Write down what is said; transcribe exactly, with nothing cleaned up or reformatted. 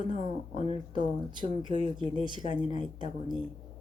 후 오늘 또 줌 교육이 네 시간이나 있다 보니.